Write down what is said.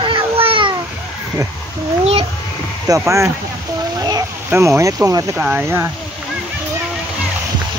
Monyet. Itu apa? Monyet. Monyet kok ngeliatnya ke ayah.